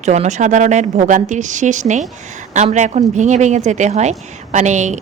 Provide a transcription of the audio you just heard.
জনসাধারণের ভোগান্তির শেষ নেই। আমরা এখন ভেঙে ভেঙে যেতে হয়, মানে।